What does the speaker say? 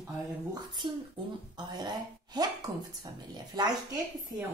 Eure Wurzeln, um eure Herkunftsfamilie. Vielleicht geht es hier